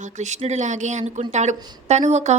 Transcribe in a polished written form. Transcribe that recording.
కృష్ణుడిలాగే అనుకుంటాడు. తను ఒక.